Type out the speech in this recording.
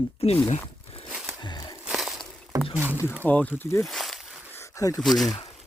뿐입니다. 저쪽에 하얗게 보이네요.